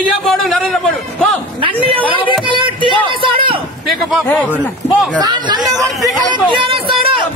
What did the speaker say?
పోడు నరేంద్ర మోడీ. నన్ను ఎవరు పీకలేడు టీఆర్ఎస్ వాడు. పీక పో. నన్ను ఎవరు పీకలేడు టీఆర్ఎస్ వాడు.